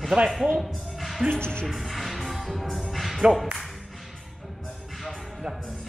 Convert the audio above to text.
Давай пол, плюс чуть-чуть. Go. Да.